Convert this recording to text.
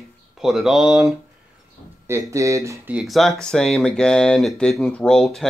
Put it on. It did the exact same again. It didn't rotate.